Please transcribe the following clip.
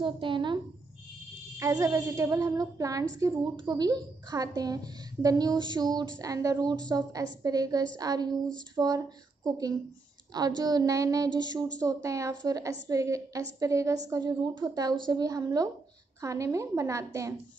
होते हैं ना, as a vegetable हम लोग प्लांट्स के रूट को भी खाते हैं। The new shoots and the roots of asparagus are used for cooking. और जो नए नए जो शूट्स होते हैं या फिर एस्पेरेगस का जो रूट होता है उसे भी हम लोग खाने में बनाते हैं।